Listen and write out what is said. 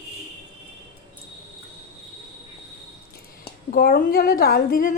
গরম জলে ডাল দিলে।